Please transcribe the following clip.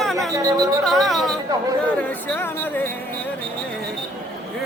अनंता दर्शन दे रे.